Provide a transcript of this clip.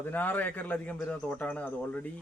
16 ഏക്കറിലധികം വരുന്ന തോട്ടാണ്. അത് ഓൾറെഡി.